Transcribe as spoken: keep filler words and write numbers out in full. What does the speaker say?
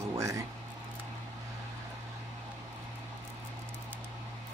The way.